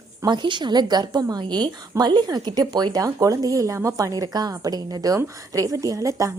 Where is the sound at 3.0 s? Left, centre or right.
Right.